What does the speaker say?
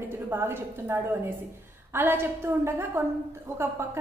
పండితుడు బాగా చెప్తున్నాడు అనేసి. అలా చెప్తూ ఉండగా ఒక పక్క.